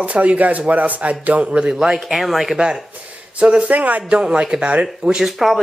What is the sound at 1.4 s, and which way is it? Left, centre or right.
Speech, right.